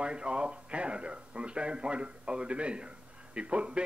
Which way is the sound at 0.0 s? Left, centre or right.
Right.